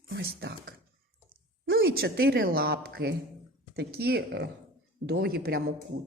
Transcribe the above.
Ось так. Ну і чотири лапки, такі довгі прямокутники.